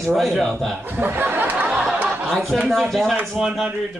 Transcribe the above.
Right about that. I cannot 750 times 100.